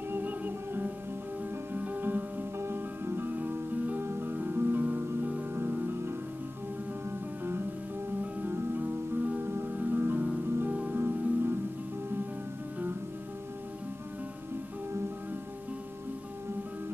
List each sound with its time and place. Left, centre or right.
0.1 s music: right
4.0 s music: right
8.2 s music: right